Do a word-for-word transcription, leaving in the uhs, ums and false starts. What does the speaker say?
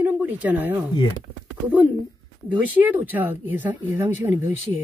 분 있잖아요. 예. 그분 몇 시에 도착, 예상, 예상 시간이 몇 시에?